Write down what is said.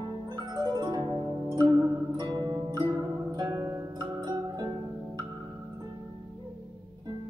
(no speech)